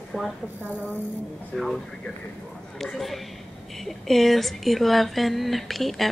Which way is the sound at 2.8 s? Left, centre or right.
Centre.